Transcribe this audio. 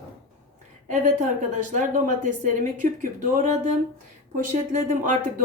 Evet arkadaşlar, domateslerimi küp küp doğradım. Poşetledim. Artık.